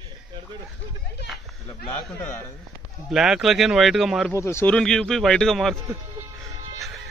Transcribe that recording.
ఇలా బ్లాక్ ఉంటుందా? బ్లాక్ లకైనా వైట్గా మారిపోతుంది. సూర్యునికి చూపి వైట్గా మారుతుంది.